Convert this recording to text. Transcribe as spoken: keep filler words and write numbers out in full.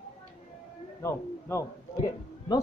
No, no. Okay. No.